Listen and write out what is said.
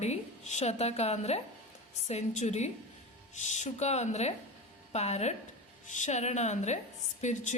ಶತಕ ಅಂದರೆ ಸೆಂಚುರಿ, ಶುಕ ಅಂದರೆ ಪ್ಯಾರಟ್, ಶರಣ ಅಂದರೆ ಸ್ಪಿರಿಚುವಲ್.